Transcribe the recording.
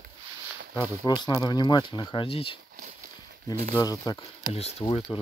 Да, тут просто надо внимательно ходить. Или даже так листву эту.